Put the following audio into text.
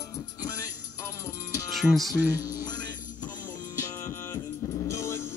As you can see,